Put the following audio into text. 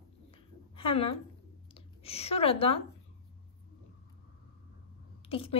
Hemen şuradan dikme.